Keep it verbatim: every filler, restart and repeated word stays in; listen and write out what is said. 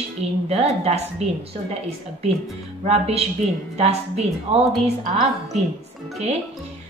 In the dustbin. So that is a bin. Rubbish bin, dustbin. All these are bins. Okay.